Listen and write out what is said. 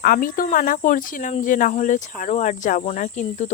আমি তো মানা করছিলাম যে না হলে ছাড়ো, আর যাব না, কিন্তু।